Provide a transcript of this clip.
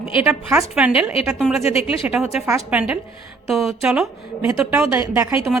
এটা ফার্স্ট প্যান্ডেল, এটা তোমরা যে দেখলে সেটা হচ্ছে ফার্স্ট প্যান্ডেল। তো চলো ভেতরটাও দেখাই তোমাদের।